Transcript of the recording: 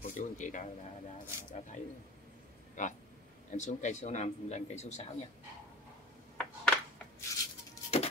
Cô chú anh chị đã thấy rồi. Em xuống cây số 5, lên cây số 6 nha.